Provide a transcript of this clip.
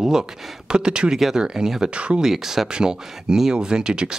Look, put the two together and you have a truly exceptional neo-vintage experience.